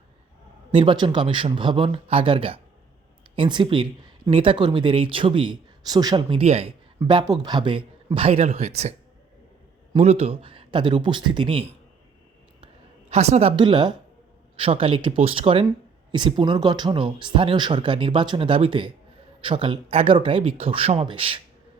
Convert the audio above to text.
নির্বাচন কমিশন ভবন, আগারগাঁ। এনসিপির নেতাকর্মীদের এই ছবি সোশ্যাল মিডিয়ায় ব্যাপকভাবে ভাইরাল হয়েছে, মূলত তাদের উপস্থিতি নিয়ে। হাসনাত আবদুল্লাহ সকালে একটি পোস্ট করেন, ইসি পুনর্গঠন ও স্থানীয় সরকার নির্বাচনের দাবিতে সকাল 11টায় বিক্ষোভ সমাবেশ।